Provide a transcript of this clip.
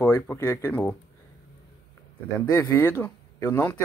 Foi porque queimou. Entendendo? Devido eu não ter